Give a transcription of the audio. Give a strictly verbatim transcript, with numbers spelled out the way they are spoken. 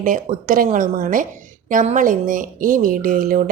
ഉത്തരങ്ങളുമാണ് നമ്മൾ ഇന്ന് ഈ വീഡിയോയിലൂടെ.